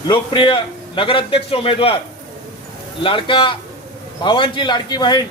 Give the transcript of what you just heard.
लोकप्रिय नगराध्यक्ष उमेदवार, लाडका भावांची लाडकी बहीण.